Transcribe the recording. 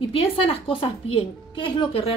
Y piensa las cosas bien, qué es lo que realmente